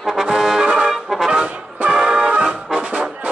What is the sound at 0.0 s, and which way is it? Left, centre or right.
Brass instrument, centre.